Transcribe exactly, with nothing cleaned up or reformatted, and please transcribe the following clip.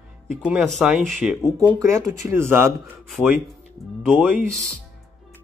E começar a encher. O concreto utilizado foi dois.